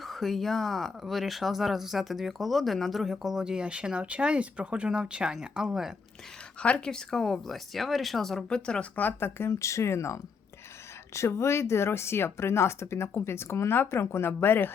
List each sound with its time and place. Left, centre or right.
0.0 s speech: centre
3.6 s speech: right
6.6 s speech: centre
8.4 s speech: centre
9.0 s speech: left
9.5 s speech: left